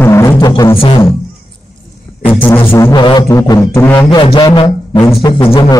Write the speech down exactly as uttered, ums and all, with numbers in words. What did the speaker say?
Inaitwa confirm eti inasumbua watu huko. Tumeongea jana na Inspector General.